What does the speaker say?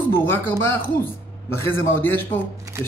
בו הוא רק 4%. ואחרי זה מה עוד יש פה? יש